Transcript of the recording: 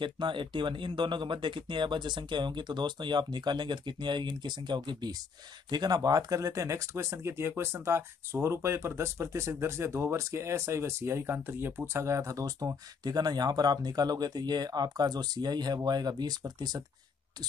कितना 81। इन दोनों के मध्य कितनी अभाज्य संख्या होंगी, तो दोस्तों ये आप निकालेंगे तो कितनी आएगी, इनकी संख्या होगी 20, ठीक है ना। बात कर लेते हैं नेक्स्ट क्वेश्चन की। ये क्वेश्चन था 100 रुपए पर 10% दर से 2 वर्ष के SI व CI का अंतर, ये पूछा गया था दोस्तों, ठीक है ना। यहाँ पर आप निकालोगे तो ये आपका जो CI है वो आएगा 20%,